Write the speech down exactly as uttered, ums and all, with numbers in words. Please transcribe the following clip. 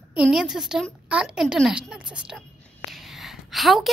Indian system and international system. How can